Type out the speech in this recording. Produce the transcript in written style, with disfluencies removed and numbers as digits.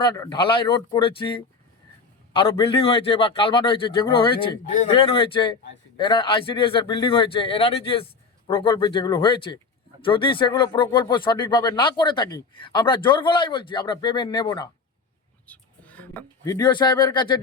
ঢালাই রোড করেছি, আরও বিল্ডিং হয়েছে বা কালভার্ট হয়েছে, যেগুলো হয়েছে, ড্রেন হয়েছে, এরা আইসিডিএস এর বিল্ডিং হয়েছে, এনআরইজিএস প্রকল্পে যেগুলো হয়েছে, যদি সেগুলো প্রকল্প সঠিকভাবে না করে থাকি, আমরা জোর গলায় বলছি আমরা পেমেন্ট নেব না। বিডিও সাহেবের কাছে।